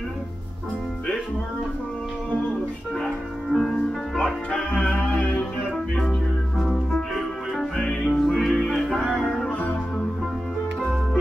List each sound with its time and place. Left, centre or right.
3.5 s music: centre
4.2 s music: centre
6.6 s music: centre
7.7 s music: left
8.3 s music: centre
9.5 s music: left